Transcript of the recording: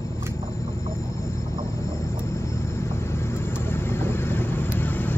(no speech)